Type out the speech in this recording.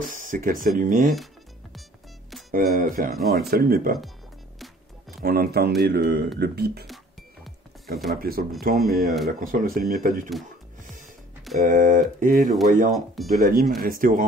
C'est qu'elle s'allumait. Enfin, non, elle s'allumait pas. On entendait le bip quand on appuyait sur le bouton, mais la console ne s'allumait pas du tout. Et le voyant de la lime restait orange.